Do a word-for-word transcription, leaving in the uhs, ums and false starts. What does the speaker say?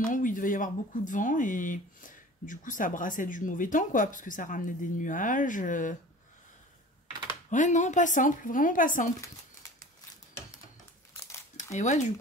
Où il devait y avoir beaucoup de vent et du coup ça brassait du mauvais temps quoi, parce que ça ramenait des nuages. Ouais non, pas simple, vraiment pas simple. Et ouais, du